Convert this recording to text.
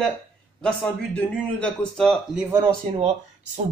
Grâce à un but de Nuno da Costa, les Valenciennois sont